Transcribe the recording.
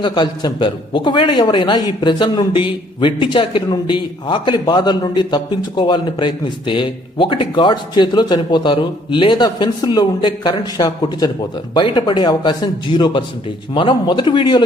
కాల్చి చంపారు. ఒకవేళ ఎవరైనా ఈ ప్రిజన్ నుండి, వెట్టి చాకిరి నుండి, ఆకలి బాధల నుండి తప్పించుకోవాలని ప్రయత్నిస్తే ఒకటి గార్డ్స్ చేతిలో చనిపోతారు, లేదా ఫెన్సుల్లో ఉండే కరెంట్ షాక్ కొట్టి చనిపోతారు. బయటపడే అవకాశం 0%. మనం మొదటి వీడియోలో